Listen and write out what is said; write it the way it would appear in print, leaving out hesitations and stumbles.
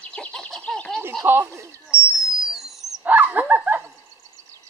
He coughing.